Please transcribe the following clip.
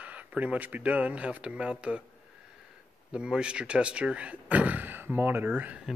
Pretty much be done. Have to mount the moisture tester monitor.